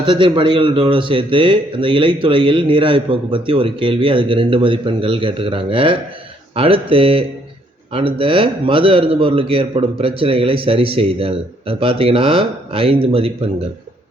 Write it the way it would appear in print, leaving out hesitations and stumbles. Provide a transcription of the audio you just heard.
ரத்தத்தின் பணிகளோடு சேர்த்து அந்த இலைத்துளையில் நீராவி போக்கு பற்றி ஒரு கேள்வி, அதுக்கு 2 மதிப்பெண்கள் கேட்டுக்கிறாங்க. அடுத்து அந்த மது அருந்துபவர்களுக்கு ஏற்படும் பிரச்சனைகளை சரி செய்தல், அது பார்த்தீங்கன்னா 5 மதிப்பெண்கள்.